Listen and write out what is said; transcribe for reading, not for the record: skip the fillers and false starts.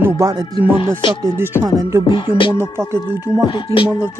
Nobody these motherfuckers just trying to be your motherfuckers. Do you want these motherfuckers?